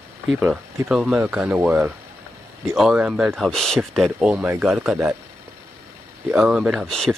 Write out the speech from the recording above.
People of America and the world, the Orion Belt have shifted. Oh my God, look at that. The Orion Belt have shifted.